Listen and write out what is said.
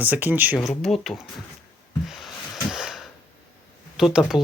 Закінчив роботу. Тут.